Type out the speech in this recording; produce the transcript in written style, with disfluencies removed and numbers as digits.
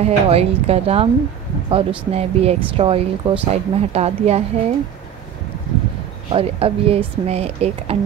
है ऑयल गरम और उसने भी एक्स्ट्रा ऑयल को साइड में हटा दिया है। और अब ये इसमें एक।